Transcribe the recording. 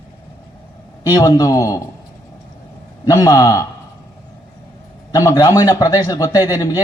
ಈ ಒಂದು ನಮ್ಮ ನಮ್ಮ ಗ್ರಾಮೀಣ ಪ್ರದೇಶದ ಗೊತ್ತೇ ಇದೆ ನಿಮಗೆ.